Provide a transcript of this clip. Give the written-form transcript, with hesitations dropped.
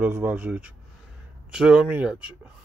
Rozważyć, czy omijać.